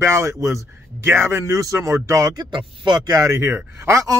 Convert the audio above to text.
Ballot was Gavin Newsom or dog. Get the fuck out of here. I